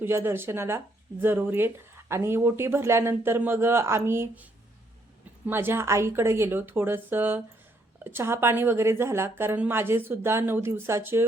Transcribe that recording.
तुझ्या दर्शनाला जरूर येईल. आणि ओटी भरल्यानंतर मग आम्ही माझ्या आईकडे गेलो. थोडंसं चहा पाणी वगैरे झाला, कारण माझेसुद्धा 9 दिवसाचे.